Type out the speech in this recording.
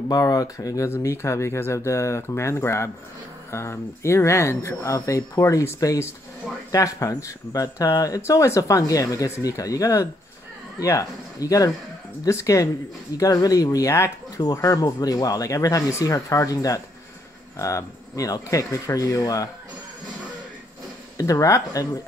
Balrog against Mika because of the command grab in range of a poorly spaced dash punch, but it's always a fun game against Mika. You gotta, this game, you gotta really react to her move really well. Like every time you see her charging that, you know, kick, make sure you interrupt and